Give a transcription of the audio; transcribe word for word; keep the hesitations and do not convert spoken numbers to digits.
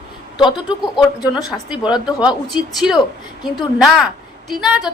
ততটুকু ওর জন্য শাস্তি বরাদ্দ হওয়া উচিত ছিল। কিন্তু না, টিনা।